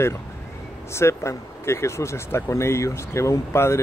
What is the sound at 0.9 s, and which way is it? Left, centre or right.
A man's voice, left.